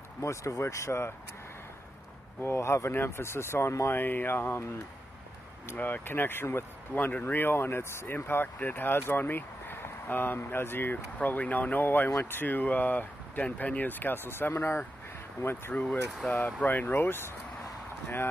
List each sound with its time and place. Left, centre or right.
0.2 s speech: left
2.4 s speech: left
5.8 s speech: left
15.7 s speech: centre